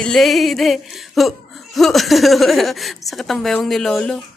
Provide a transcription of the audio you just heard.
Lady. Hu, hu. Sakit ang bewang ni Lolo.